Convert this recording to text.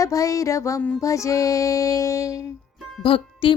भैरवं भजे. भक्ती.